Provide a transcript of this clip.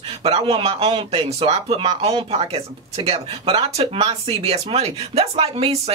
But I want my own thing, so I put my own podcast together. But I took my CBS money. That's like me saying,